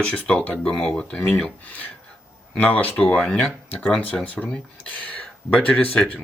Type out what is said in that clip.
Стол, так би мовити, меню. Налаштування, екран сенсорний. Battery setting.